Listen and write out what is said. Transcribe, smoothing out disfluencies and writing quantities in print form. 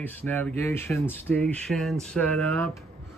Nice navigation station set up.